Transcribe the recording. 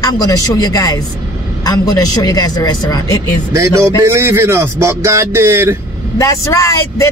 I'm gonna show you guys. I'm gonna show you guys the restaurant. It is. They don't believe in us, but God did. That's right. They